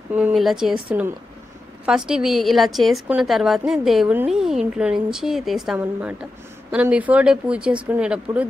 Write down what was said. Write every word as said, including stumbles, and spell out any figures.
మేము ఇలా చేస్తున్నాము. ఫస్ట్ ఇవి ఇలా చేసుకున్న తర్వాతనే దేవుణ్ణి ఇంట్లో నుంచి తీస్తామన్నమాట. మనం బిఫోర్ డే పూజ చేసుకునేటప్పుడు.